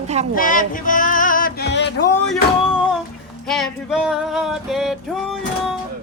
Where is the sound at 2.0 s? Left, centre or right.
Centre.